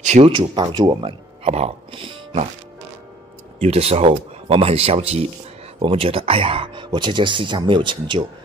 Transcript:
求主帮助我们，好不好？那有的时候我们很消极，我们觉得哎呀，我在这个世界上没有成就。